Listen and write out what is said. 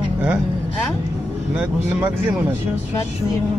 Eh? Ah? Na Maxime nani? Maxime.